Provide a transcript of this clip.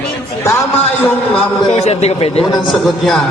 Tama yung number. Kung sir, di ko pwede. Unang sagot niya.